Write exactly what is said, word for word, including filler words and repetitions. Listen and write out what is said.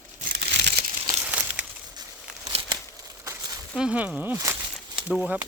อือหือ ดูครับ